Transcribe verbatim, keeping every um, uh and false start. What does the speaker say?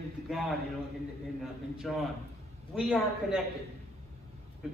To God, you know, in, in, uh, in John. We are connected.